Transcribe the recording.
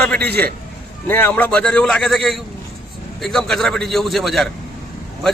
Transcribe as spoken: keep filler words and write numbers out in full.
પેટી છે ને હમણાં બજાર એવું લાગે છે કે એકદમ કચરાપેટી જેવું છે બજાર.